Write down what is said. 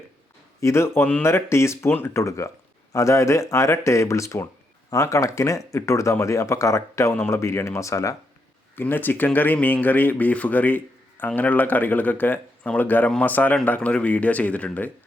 ഇത് 1.5 ടീസ്പൂൺ ഇട്ട് കൊടുക്കുക, അതായത് അര ടേബിൾ സ്പൂൺ. ആ കണക്കിന് ഇട്ട് കൊടുത്താൽ മതി. അപ്പോൾ കറക്റ്റാവും നമ്മളെ ബിരിയാണി മസാല. പിന്നെ ചിക്കൻ കറി, മീൻ കറി, ബീഫ് കറി അങ്ങനെയുള്ള കറികൾക്കൊക്കെ നമ്മൾ ഗരം മസാല ഉണ്ടാക്കുന്ന ഒരു വീഡിയോ ചെയ്തിട്ടുണ്ട്.